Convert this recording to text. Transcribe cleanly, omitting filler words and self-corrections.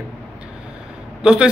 दोस्तों।